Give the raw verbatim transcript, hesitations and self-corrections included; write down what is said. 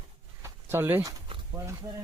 चाललोय.